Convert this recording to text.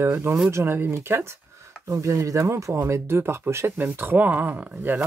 Dans l'autre, j'en avais mis 4. Donc bien évidemment, on pourra en mettre 2 par pochette, même 3. Hein. Il y a